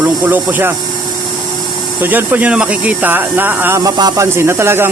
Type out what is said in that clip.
Kulong-kulo po siya. So dyan po nyo na makikita na mapapansin na talagang